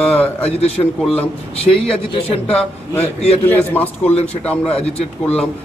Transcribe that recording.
Agitation করলাম, সেই অ্যাজিটেশনটা ই attendance must করলেন, সেটা আমরা অ্যাজিটেট করলাম।